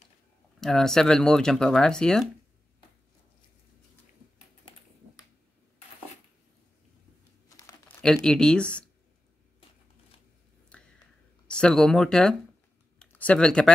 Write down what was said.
Several more jumper wires here. LEDs, servo motor, several capacitors.